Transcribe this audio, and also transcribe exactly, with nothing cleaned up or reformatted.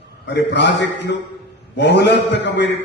మరి ప్రాజెక్టులు బహుళార్థకమైన.